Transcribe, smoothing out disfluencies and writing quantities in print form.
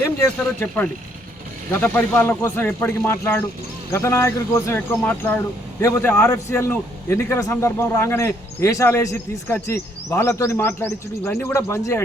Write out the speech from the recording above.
ఏం చేస్తారో చెప్పండి. గత పరిపాలన కోసం ఎప్పటికీ మాట్లాడు, గత నాయకుడి కోసం ఎక్కువ మాట్లాడు, లేకపోతే ఆర్ఎఫ్సిఎల్ను ఎన్నికల సందర్భం రాగానే ఏషాలేసి తీసుకొచ్చి వాళ్ళతోని మాట్లాడించుడు, ఇవన్నీ కూడా బంద్ చేయండి.